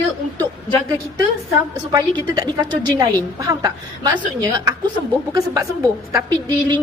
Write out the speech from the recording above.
Untuk jaga kita supaya kita tak dikacau jin lain. Faham tak? Maksudnya aku sembuh bukan sebab sembuh, tapi.